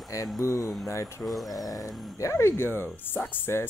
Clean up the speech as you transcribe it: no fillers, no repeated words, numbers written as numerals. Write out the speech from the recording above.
And boom, nitro, and there we go. Success.